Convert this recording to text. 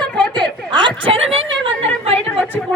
పోతే ఆ క్షణమే మేమందరం బయటకు వచ్చి.